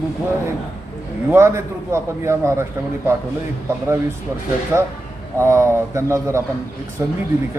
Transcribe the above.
एक युवा नेतृत्व आपण या महाराष्ट्रामध्ये पाठवलं, एक 15-20 वर्षाचा त्यांना जर आपण एक संधी दिली.